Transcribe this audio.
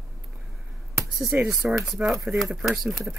What's this Eight of Swords about for the other person, for the